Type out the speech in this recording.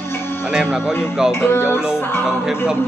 Anh em nào có nhu cầu cần giao lưu, cần thêm thông